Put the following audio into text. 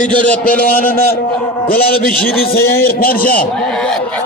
جوڙيا پهلوانن غلام نبي شيدي سائين عرفان شاهه.